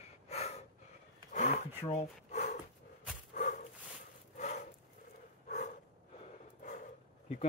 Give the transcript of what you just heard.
No control. Keep going.